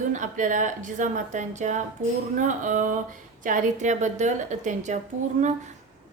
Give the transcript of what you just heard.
आपल्याला जिजामातांच्या पूर्ण चारित्र्याबद्दल, त्यांच्या पूर्ण.